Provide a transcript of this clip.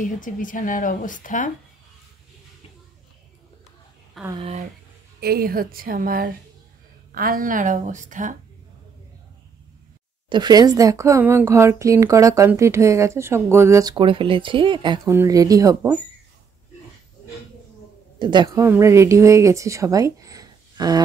এই হচ্ছে বিছানার অবস্থা, আর এই হচ্ছে আমার আলনার অবস্থা। তো ফ্রেন্ডস দেখো, আমার ঘর ক্লিন করা কমপ্লিট হয়ে গেছে, সব গোছগাছ করে ফেলেছি, এখন রেডি হব। তো দেখো আমরা রেডি হয়ে গেছি সবাই। আর